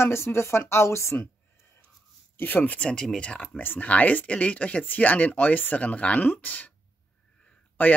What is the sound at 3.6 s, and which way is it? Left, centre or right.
Speech, left.